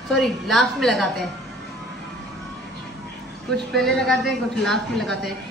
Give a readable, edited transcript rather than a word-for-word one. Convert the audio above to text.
Sorry last में लगाते हैं, कुछ पहले लगाते हैं, कुछ लास्ट में लगाते हैं।